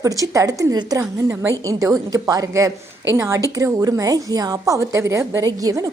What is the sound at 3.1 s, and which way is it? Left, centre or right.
A woman's voice, right.